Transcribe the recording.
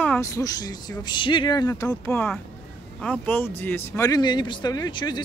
Слушайте, вообще реально толпа. Обалдеть. Марина, я не представляю, что здесь.